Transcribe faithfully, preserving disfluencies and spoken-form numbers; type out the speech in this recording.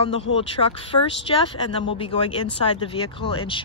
The whole truck first, Jeff, and then we'll be going inside the vehicle and